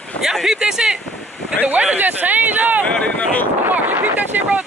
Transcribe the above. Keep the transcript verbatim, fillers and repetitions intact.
Y'all peep that shit? Did the weather just change, y'all? Omar, you peep that shit, bro?